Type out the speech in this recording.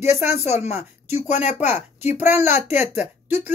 Descends seulement. Tu connais pas. Tu prends la tête. Toute.